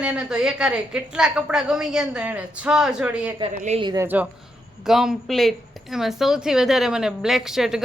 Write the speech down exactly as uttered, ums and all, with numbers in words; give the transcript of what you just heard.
એને તો એકારે કેટલા કપડાં ગમી ગયા ને તો એણે છ જોડી એકારે લઈ લીધા. જો, કમ્પ્લીટ. એમાં સૌથી વધારે મને બ્લેક શર્ટ.